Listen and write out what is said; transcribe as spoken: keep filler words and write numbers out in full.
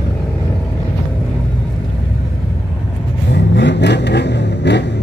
(no speech)